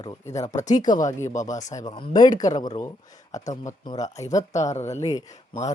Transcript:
ಇದರ ಪ್ರತೀಕವಾಗಿ ಬಾಬಾ ಸಾಹೇಬ್ ಅಂಬೇಡ್ಕರ್ ಅವರು 1956ರಲ್ಲಿ.